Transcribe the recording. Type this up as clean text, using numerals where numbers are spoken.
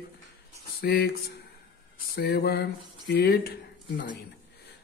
6 7 8 9।